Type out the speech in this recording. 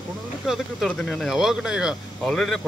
ಅದಕ್ಕೆ ತರ್ತೀನಿ ನಾನು ಯಾವಾಗ. ನಾ ಈಗ ಆಲ್ರೆಡಿ.